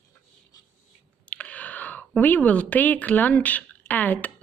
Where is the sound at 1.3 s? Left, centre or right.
Left.